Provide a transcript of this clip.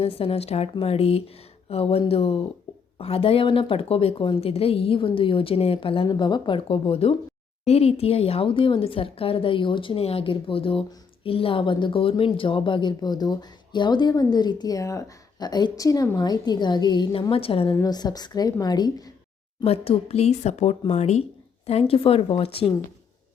ಬಿಸ್ನೆಸ್ಸನ್ನು start ಮಾಡಿ ಒಂದು ಆದಾಯವನ್ನು ಪಡ್ಕೋಬೇಕು ಅಂತಿದ್ರೆ ಈ ಒಂದು ಯೋಜನೆಯ ಫಲಾನುಭವ ಪಡ್ಕೋಬೋದು. ಇದೇ ರೀತಿಯ ಯಾವುದೇ ಒಂದು ಸರ್ಕಾರದ ಯೋಜನೆ ಆಗಿರ್ಬೋದು, ಇಲ್ಲ ಒಂದು ಗೌರ್ಮೆಂಟ್ ಜಾಬ್ ಆಗಿರ್ಬೋದು, ಯಾವುದೇ ಒಂದು ರೀತಿಯ ಹೆಚ್ಚಿನ ಮಾಹಿತಿಗಾಗಿ ನಮ್ಮ ಚಾನಲನ್ನು ಸಬ್ಸ್ಕ್ರೈಬ್ ಮಾಡಿ ಮತ್ತು ಪ್ಲೀಸ್ ಸಪೋರ್ಟ್ ಮಾಡಿ. Thank you for watching.